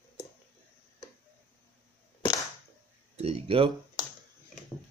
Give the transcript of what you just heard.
There you go.